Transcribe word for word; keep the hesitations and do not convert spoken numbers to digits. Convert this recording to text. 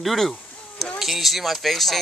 Doo-doo. Can you see my face?